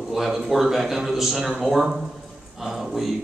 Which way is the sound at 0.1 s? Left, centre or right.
Centre.